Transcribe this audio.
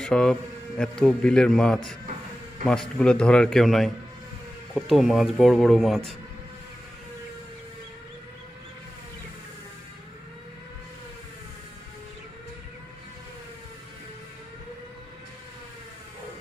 সব এত বিলের মাছ, মাছগুলো ধরার কেউ নাই। কত মাছ, বড় বড় মাছ।